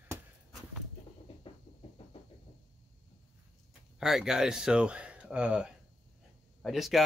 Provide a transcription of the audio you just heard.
All right, guys, so I just got